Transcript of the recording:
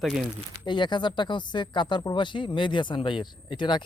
গেঞ্জি। এই 1000 টাকা হচ্ছে কাতার প্রবাসী মেহেদী হাসান ভাইয়ের। এটা রাখি।